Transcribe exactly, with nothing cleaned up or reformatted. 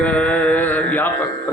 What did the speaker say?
व्यापक.